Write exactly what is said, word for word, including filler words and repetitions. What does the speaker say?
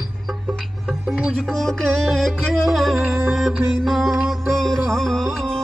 मुझको देखे बिना करा।